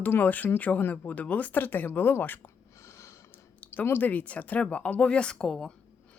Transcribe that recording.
Думали, що нічого не буде. Були стратегії, було важко. Тому дивіться, треба обов'язково.